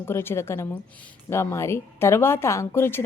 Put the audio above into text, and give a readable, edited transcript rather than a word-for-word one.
అంకురోచిత కణముగా మారి తర్వాత అంకురోచిత.